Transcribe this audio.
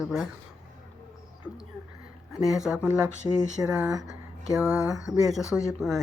आणि ह्याचा आपण लापशी, शिरा किंवा बियाचा सोजी.